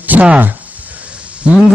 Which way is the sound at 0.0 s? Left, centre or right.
Right.